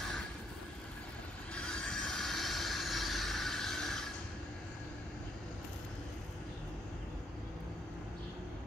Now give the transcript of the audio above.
(no speech)